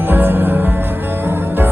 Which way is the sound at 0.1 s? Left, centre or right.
Right.